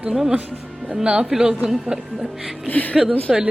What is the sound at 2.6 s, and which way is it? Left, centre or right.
Speech, left.